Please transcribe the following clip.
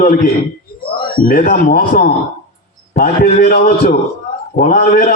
వాళ్ళకి లేదా మోసం, పార్టీలు వేరు అవ్వచ్చు, కులాలు వేరు.